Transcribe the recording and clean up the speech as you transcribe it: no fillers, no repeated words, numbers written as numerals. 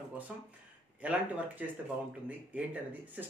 కోసం ఎలాంటి వర్క్ చేస్తే బాగుంటుంది ఏంటి అనేది.